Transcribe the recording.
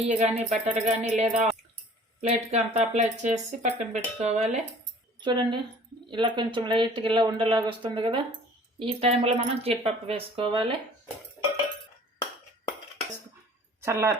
నెయ్యి కానీ బటర్ కానీ లేదా ప్లేట్కి అంతా అప్లై చేసి పక్కన పెట్టుకోవాలి. చూడండి, ఇలా కొంచెం లైట్గా ఇలా ఉండలాగా వస్తుంది కదా. ఈ టైంలో మనం జీడిపప్పు వేసుకోవాలి. చల్లారి.